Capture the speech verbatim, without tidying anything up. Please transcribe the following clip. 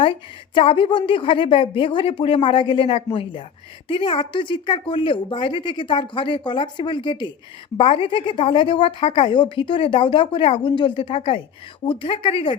চাবিবন্দি ঘরে বে- বেঘরে পুড়ে মারা গেলেন এক মহিলা। তিনি আত্মচিৎকার করলেও বাইরে থেকে তার ঘরের কলাপসিবল গেটে বাইরে থেকে তালা দেওয়া থাকায় ও ভিতরে দাউ দাউ করে আগুন জ্বলতে থাকায় উদ্ধারকারীরা।